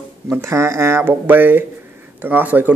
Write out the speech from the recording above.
មិនថា A បូក B ទាំងអស់ស្វ័យគុណ។